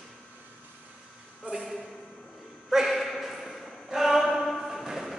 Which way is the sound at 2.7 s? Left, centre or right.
Centre.